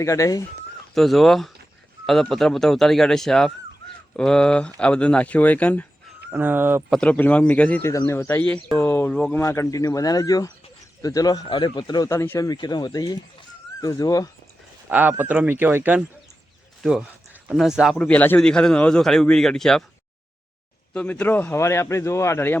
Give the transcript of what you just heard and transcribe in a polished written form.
કાઢે. તો જુઓ, આ તો પત્ર પત્ર ઉતારી કાઢે સાફ. આ બધું નાખ્યું હોય કન અને પત્રો ફિલ્મમાં મૂકે છે તે તમને બતાવીએ. તો વ્લોગમાં કન્ટિન્યુ બનાવી લેજો. તો ચલો, આપણે પત્ર ઉતારી છે મૂકીએ તો બતાવીએ. તો જુઓ, આ પત્ર મૂક્યો હોય કન. તો અને સાપડું પહેલાં છે એવું દેખાતું, હવે જો ખાલી ઊભી કાઢી સાપ. તો મિત્રો, સવારે આપણે જો આ ઢળિયા.